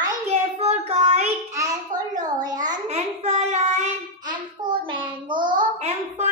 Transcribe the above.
K for kite. L for lion. N for lion. M for mango. M for